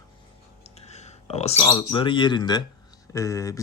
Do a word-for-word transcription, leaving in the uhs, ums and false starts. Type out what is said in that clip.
Ama sağlıkları yerinde. Ee,